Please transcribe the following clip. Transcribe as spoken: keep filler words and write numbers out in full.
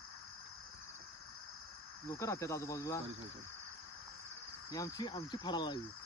लोक राहतात आजूबाजूला. Sorry sorry sorry. ही आमची आमची फाडाला लागली.